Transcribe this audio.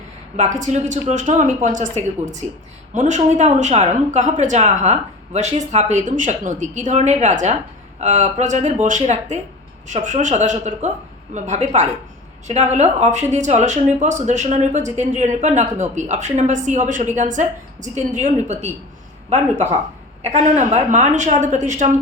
বাকি ছিল কিছু প্রশ্ন, আমি 50 থেকে করছি। মনুসংহিতা অনুসারম কহ প্রজাঃ বশে স্থাপয়িতুম শক্নোতি? কী ধরনের রাজা প্রজাদের বশে রাখতে সবসময় সদা সতর্ক ভাবে পারে? সেটা হলো অপশন দিয়েছে অলস নৃপ, সুদর্শন নৃপ, জিতেন্দ্রীয় নৃপ, না কিমপি। Option number C হবে সঠিক আনসার, জিতেন্দ্রীয় নৃপতি বা নৃপঃ। 51 নম্বর, মা নিষাদ প্রতিষ্ঠাম।